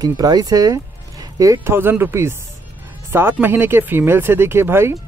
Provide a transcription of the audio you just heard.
Price है 8000 rupees. 7 महीने के फीमेल से देखिए भाई।